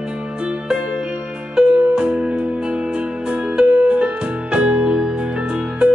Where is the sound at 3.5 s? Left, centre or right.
Right.